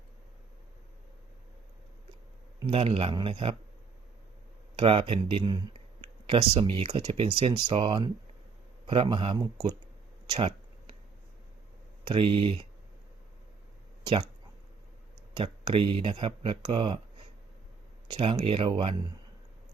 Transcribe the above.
ด้านหลังนะครับ ตราแผ่นดิน รัศมีก็จะเป็นเส้นซ้อน พระมหามงกุฎฉัตร ตรี จักรีนะครับ แล้วก็ ช้างเอราวัณ